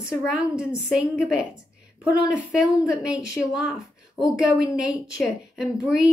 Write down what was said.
Around and sing a bit. Put on a film that makes you laugh, or go in nature and breathe.